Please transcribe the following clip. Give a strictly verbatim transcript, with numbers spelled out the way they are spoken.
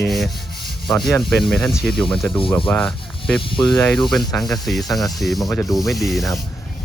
ตอนที่มันเป็นเมทัลชีตอยู่มันจะดูแบบว่าเปื่อยๆดูเป็นสังกะสีสังกะสีมันก็จะดูไม่ดีนะครับ